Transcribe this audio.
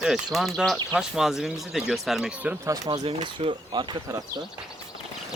Evet, şu anda taş malzememizi de göstermek istiyorum. Taş malzememiz şu arka tarafta.